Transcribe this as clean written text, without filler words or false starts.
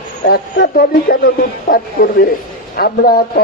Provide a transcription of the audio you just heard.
একটা দলই কেন লুটপাট করবে? আমরা।